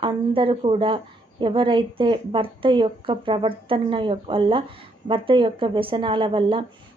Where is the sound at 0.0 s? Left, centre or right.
Right.